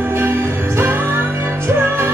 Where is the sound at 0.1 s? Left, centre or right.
Right.